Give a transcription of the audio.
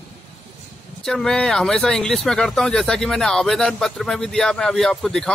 मैं हमेशा इंग्लिश में करता हूं, जैसा कि मैंने आवेदन पत्र में भी दिया, मैं अभी आपको दिखाऊं।